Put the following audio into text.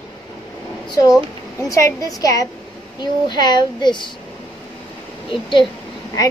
So inside this cap you have this. It at